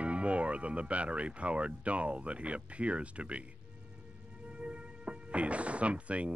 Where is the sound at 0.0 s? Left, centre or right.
Right.